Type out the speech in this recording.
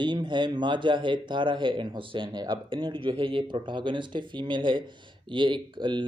है, माजा है, तारा है एंड हुसैन है। अब एनिड जो है ये प्रोटागनिस्ट है, फीमेल है। ये एक